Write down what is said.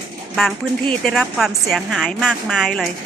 บางพื้นที่ได้รับความเสียหายมากมายเลย